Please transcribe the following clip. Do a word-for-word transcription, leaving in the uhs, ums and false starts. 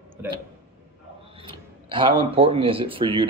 That. How important is it for you